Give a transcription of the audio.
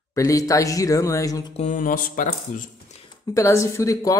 Para ele estar girando, né, junto com o nosso parafuso. Um pedaço de fio de cobre.